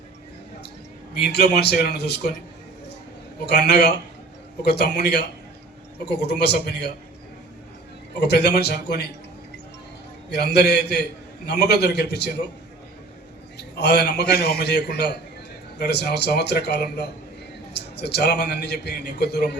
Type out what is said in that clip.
మీ ఇంట్లో మనిషిగా నన్ను చూసుకొని ఒక అన్నగా, ఒక తమ్మునిగా, ఒక కుటుంబ సభ్యునిగా, ఒక పెద్ద మనిషి అనుకొని మీరందరూ అయితే నమ్మకంతో గెలిపించారో ఆ నమ్మకాన్ని వమ్మ చేయకుండా గడిచిన సంవత్సర కాలంలో చాలామంది అన్ని చెప్పి నేను ఎక్కువ దూరం.